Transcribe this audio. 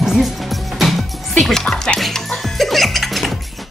Secret sauce.